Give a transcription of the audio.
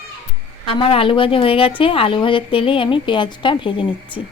আমার আলু ভাজা হয়ে গেছে। আলু ভাজার তেলেই আমি পেঁয়াজটা ভেজে নিচ্ছি।